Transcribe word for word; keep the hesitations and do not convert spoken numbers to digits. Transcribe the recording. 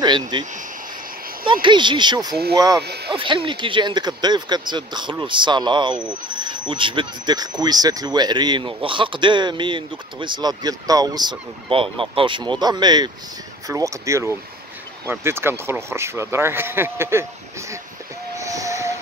عندي. Donc كيجي يشوف هو، فحال ملي كيجي عندك الضيف كتدخلو للصاله و... وتجبد داك الكويسات الواعرين، واخا قدامين دوك الطويصلات ديال الطاوس، bon ما بقاوش موضة mais في الوقت ديالهم. المهم بديت كندخل ونخرج في الهضرة.